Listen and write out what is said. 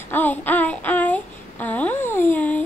আয় আয় আয় আয় আয়।